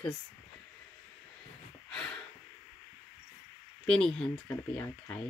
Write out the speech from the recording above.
Because Benihan's going to be okay.